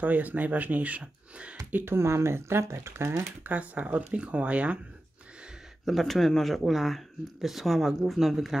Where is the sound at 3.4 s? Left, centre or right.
Right.